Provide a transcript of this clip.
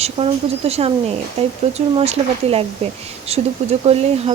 বিশ্বকর্মা পুজো তো সামনে, তাই প্রচুর মশলাপাতি লাগবে। শুধু পুজো করলেই হবে।